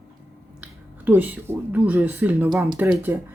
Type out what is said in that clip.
Хтось дуже сильно вам третє.